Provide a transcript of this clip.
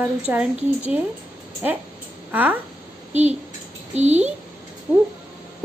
उच्चारण कीजिए। ए, आ, ई, ई, उ।